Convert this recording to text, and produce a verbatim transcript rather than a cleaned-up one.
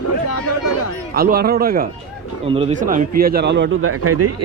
আলু আঠারো টাকা। বন্ধুরা দিচ্ছেন, আমি পেঁয়াজ আর আলু একটু দেখাই দিই।